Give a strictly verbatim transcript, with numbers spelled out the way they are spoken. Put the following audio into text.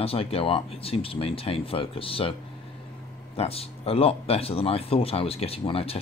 As I go up, it seems to maintain focus, so that's a lot better than I thought I was getting when I tested.